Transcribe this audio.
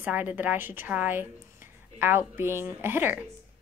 Decided that I should try out being a hitter.